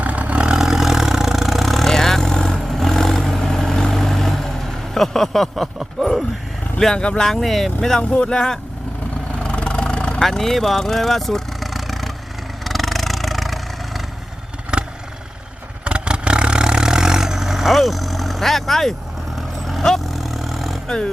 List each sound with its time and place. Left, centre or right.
0.0 s vehicle: right
0.4 s vehicle: centre
4.9 s a sound: centre
6.7 s speech: centre
9.4 s vehicle: left
10.2 s speech: centre
12.6 s vehicle: centre
14.7 s vehicle: centre